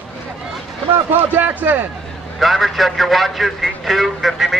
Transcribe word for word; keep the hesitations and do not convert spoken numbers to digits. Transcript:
Come on, Paul Jackson. Timers, check your watches. Heat two, fifty meters.